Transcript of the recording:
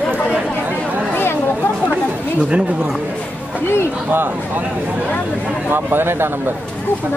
இந்த பொண்ணு கூப்பிட்றான். வா வா, 18ஆம் நம்பர்.